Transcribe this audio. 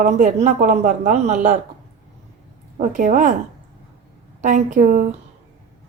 குழம்பு என்ன குழம்பா இருந்தாலும் நல்லாயிருக்கும். ஓகேவா? Thank you.